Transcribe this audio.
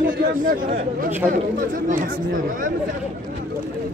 شحال؟ 500.